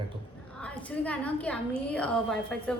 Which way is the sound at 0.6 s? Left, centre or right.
Centre.